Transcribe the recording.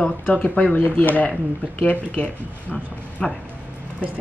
Che poi voglio dire, perché non so, vabbè, questo.